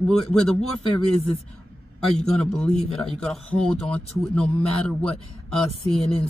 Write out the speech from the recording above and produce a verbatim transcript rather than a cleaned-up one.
Where, where the warfare is, is are you gonna believe it? Are you gonna hold on to it no matter what uh, C N N